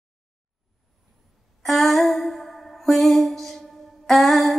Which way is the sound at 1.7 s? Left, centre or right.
Centre.